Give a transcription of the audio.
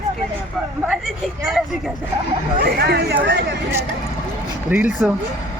Reels.